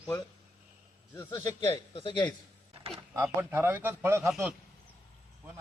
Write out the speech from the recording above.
फळ जसं शक्य आहे तसं घ्यायचं. आपण ठराविकच फळं खातोच. पण.